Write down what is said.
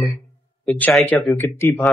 तो चाय क्या पीऊँ, कितनी बार।